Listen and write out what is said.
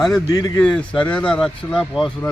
కానీ దీనికి సరైన రక్షణ పోషణ.